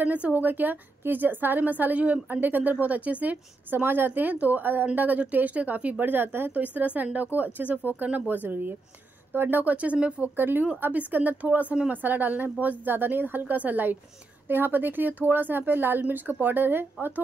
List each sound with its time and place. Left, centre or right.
0.0 s a woman's voice: right
10.3 s a woman's voice: right